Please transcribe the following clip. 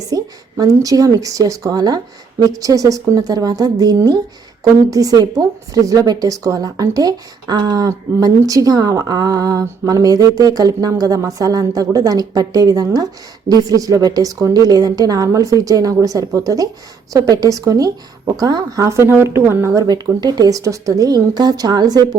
మంచిగా మిక్స్ చేసుకోవాలా. మిక్స్ చేసేసుకున్న తర్వాత దీన్ని కొద్దిసేపు ఫ్రిడ్జ్లో పెట్టేసుకోవాలా. అంటే మంచిగా మనం ఏదైతే కలిపినాం కదా మసాలా అంతా కూడా దానికి పట్టే విధంగా డీప్ ఫ్రిడ్జ్లో పెట్టేసుకోండి. లేదంటే నార్మల్ ఫ్రిడ్జ్ అయినా కూడా సరిపోతుంది. సో పెట్టేసుకొని ఒక half an hour to 1 hour పెట్టుకుంటే టేస్ట్ వస్తుంది. ఇంకా చాలాసేపు.